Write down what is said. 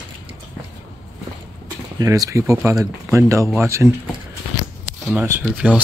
Yeah, there's people by the window watching. I'm not sure if y'all